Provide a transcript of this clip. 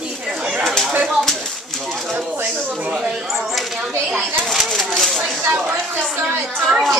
Bailey, that kind of looks like that one we saw at Target.